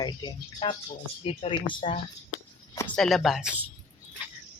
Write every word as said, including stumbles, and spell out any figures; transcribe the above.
Garden. Tapos, dito rin sa sa labas.